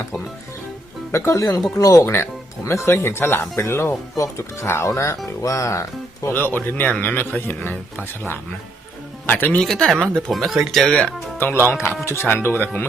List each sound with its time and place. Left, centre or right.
1.1 s speech: left
2.0 s speech: left
6.3 s speech: left
9.2 s speech: left
9.6 s speech: centre
11.3 s speech: left
12.3 s speech: left